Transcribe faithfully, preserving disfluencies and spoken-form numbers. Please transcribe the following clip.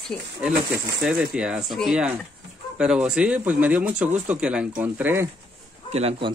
Sí. Es lo que sucede, tía Sofía. Sí. Pero sí, pues me dio mucho gusto que la encontré, que la encontré.